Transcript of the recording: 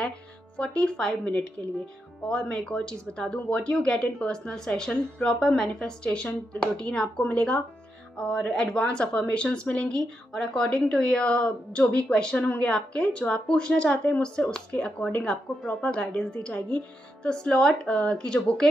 है 45 मिनट के लिए। और मैं एक और चीज़ बता दूं, what you get in personal session, proper manifestation routine आपको मिलेगा और एडवांस अफर्मेशंस मिलेंगी और according to your जो भी क्वेश्चन होंगे आपके, जो आप पूछना चाहते हैं मुझसे, उसके अकॉर्डिंग आपको प्रॉपर गाइडेंस दी जाएगी। तो स्लॉट की जो बुकिंग।